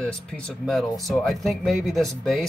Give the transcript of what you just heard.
This piece of metal. So I think maybe this base.